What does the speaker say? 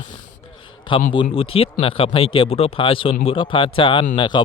ทำบุญอุทิศนะครับ ให้แก่บุรพาชนบุรพาจารย์นะครับ